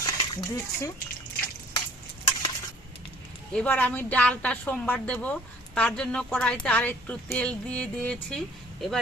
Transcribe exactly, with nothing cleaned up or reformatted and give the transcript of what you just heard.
দিচ্ছি। এবার আমি ডালটা সোমবার দেব, তার জন্য কড়াইতে আর একটু তেল দিয়ে দিয়েছি। এবার।